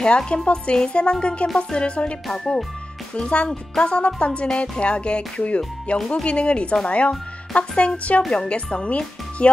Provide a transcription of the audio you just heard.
대학 캠퍼스인 새만금 캠퍼스를 설립하고 군산 국가산업단지 내 대학의 교육, 연구 기능을 이전하여 학생 취업 연계성 및 기업